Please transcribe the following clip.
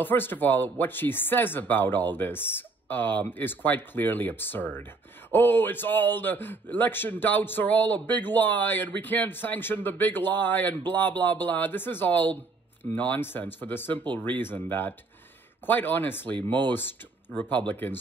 Well, first of all, what she says about all this is quite clearly absurd. Oh, it's all the election doubts are all a big lie and we can't sanction the big lie and blah, blah, blah. This is all nonsense for the simple reason that, quite honestly, most Republicans